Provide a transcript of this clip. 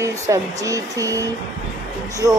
सब्जी थी जो।